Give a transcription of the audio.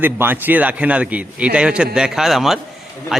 বাঁচিয়ে রাখেন আর কি, এটাই হচ্ছে দেখার আমার।